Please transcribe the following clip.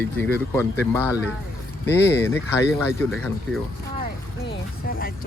จริงๆด้วยทุกคนเต็มบ้านเลย นี่เนคไทยังลายจุดเลยค่ะน้องฟิว ใช่ นี่เสื้อลายจุด